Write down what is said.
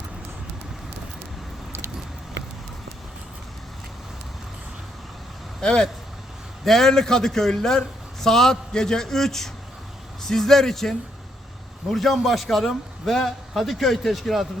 Evet, değerli Kadıköylüler, saat gece 3, sizler için Nurcan Başkanım ve Kadıköy Teşkilatımız.